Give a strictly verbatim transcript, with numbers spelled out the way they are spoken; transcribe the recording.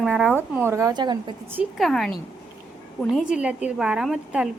बघणार आहोत मोरगावच्या गणपतीची कहाणी. पुणे जिल्ह्यातील बारामती तालुक्यात.